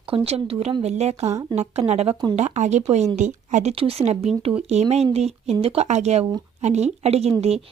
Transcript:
కొంచెం దూరం వెళ్ళాక నక్క నడవకుండా ఆగిపోయింది. అది చూసిన బింటూ ఏమైంది, ఎందుకు ఆగావు అని అడిగింది.